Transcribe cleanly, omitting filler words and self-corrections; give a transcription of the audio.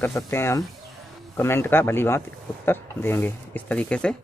कर सकते हैं, हम कमेंट का भली भांति उत्तर देंगे इस तरीके से।